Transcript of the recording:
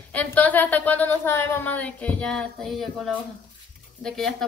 Entonces, ¿hasta cuándo no sabe mamá de que ya hasta ahí llegó la hoja? De que ya está.